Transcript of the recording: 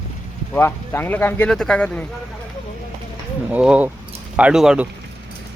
वा, चांगलं काम केलं होतं काका तुम्ही. हो, काढू काढू.